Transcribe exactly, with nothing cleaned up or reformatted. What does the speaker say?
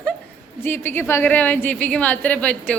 G പിക്ക് പകരം G പിക്ക് മാത്രമേ പറ്റൂ.